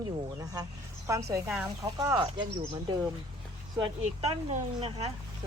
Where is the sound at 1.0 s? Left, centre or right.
Centre.